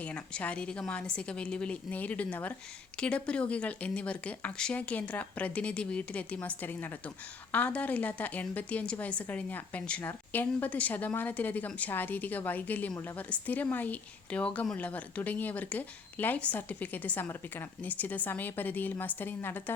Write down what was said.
ചെയ്യണം. ശാരീരിക മാനസിക വെല്ലുവിളി നേരിടുന്നവർ, കിടപ്പ് രോഗികൾ എന്നിവർക്ക് അക്ഷയ കേന്ദ്ര പ്രതിനിധി വീട്ടിലെത്തി മസ്റ്ററിംഗ് നടത്തും. ആധാർ ഇല്ലാത്ത 85 വയസ്സ് കഴിഞ്ഞ പെൻഷനർ, 80 ശതമാനത്തിലധികം ശാരീരിക വൈകല്യമുള്ളവർ, സ്ഥിരമായി രോഗമുള്ളവർ തുടങ്ങിയവർക്ക് ലൈഫ് സർട്ടിഫിക്കറ്റ് സമർപ്പിക്കണം. നിശ്ചിത സമയപരിധിയിൽ മസ്റ്ററിംഗ് നടത്താ.